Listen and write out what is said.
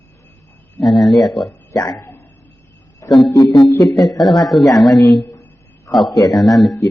อันนั้นเรียกว่าใจ ส่วนจิตมันคิดได้สารพัดทุกอย่างไม่มี ขอบเขตทางนั้นจิต